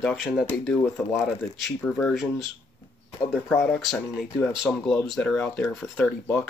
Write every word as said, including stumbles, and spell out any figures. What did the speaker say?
Production that they do with a lot of the cheaper versions of their products. I mean, they do have some gloves that are out there for thirty bucks.